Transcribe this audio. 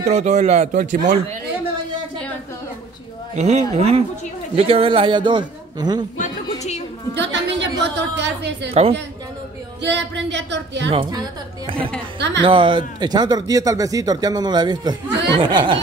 Todo el chimol. Ella me va a ayudar a echar tortilla. Yo quiero verlas ellas dos. Cuatro cuchillos. Yo también ya puedo tortear, fíjese. ¿Cómo? Yo ya aprendí a tortear. No. No, echando tortilla tal vez sí, torteando no la he visto.